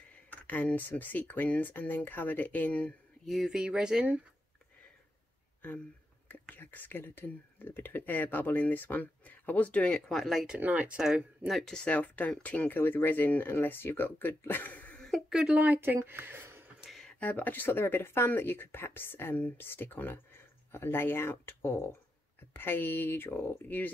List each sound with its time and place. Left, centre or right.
0.1 s speech: centre
3.3 s speech: centre
6.4 s speech: left; by 10.4 s centre
10.4 s speech: centre
11.0 s speech: centre
15.0 s a sound: centre
15.6 s speech: right
17.2 s speech: left